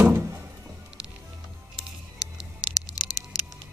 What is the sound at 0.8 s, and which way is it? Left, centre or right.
Music, centre.